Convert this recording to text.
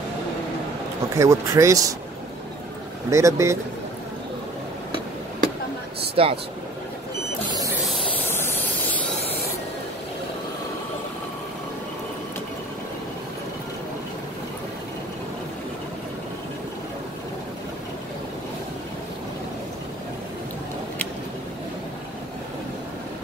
Okay, we press a little bit. Start.